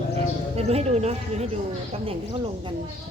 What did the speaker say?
เดี๋ยวดูให้ดูเนาะดูให้ดูตำแหน่งที่เขาลงกัน